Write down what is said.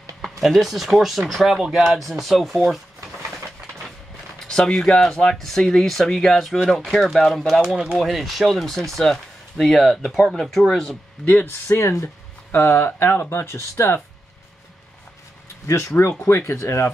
And this is, of course, some travel guides and so forth. Some of you guys like to see these. Some of you guys really don't care about them, but I want to go ahead and show them since the Department of Tourism did send out a bunch of stuff. Just real quick, and